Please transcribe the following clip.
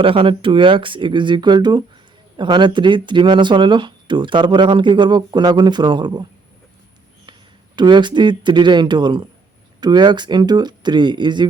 এখানে 2x is equal to এখানে 3, 3 minus 1 হলো 2। তারপর এখন কী করবো? কোনাকুনি পূরণ করবো। 2x দিয়ে 3 রে ইন্টু করবো, 2x into 3 is.